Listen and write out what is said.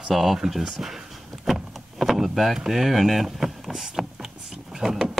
Off. You just pull it back there and then kind of.